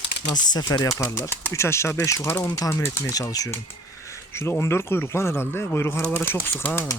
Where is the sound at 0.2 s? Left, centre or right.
Centre.